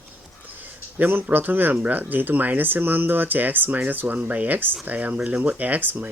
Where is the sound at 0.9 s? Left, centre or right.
Right.